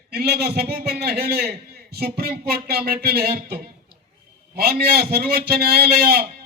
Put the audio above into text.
ಇಲ್ಲದ ಸಬೂಬನ್ನ ಹೇಳಿ ಸುಪ್ರೀಂ ಕೋರ್ಟ್ನ ಮೆಟ್ಟಿಲು ಹೇರ್ತು. ಮಾನ್ಯ ಸರ್ವೋಚ್ಚ ನ್ಯಾಯಾಲಯ.